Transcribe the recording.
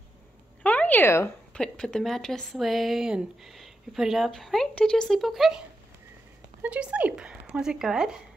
How are you? Put the mattress away and you put it up, right? Did you sleep okay? How'd you sleep? Was it good?